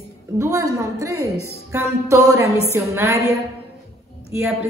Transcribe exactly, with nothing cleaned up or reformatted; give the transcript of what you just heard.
Duas não, três. Cantora missionária e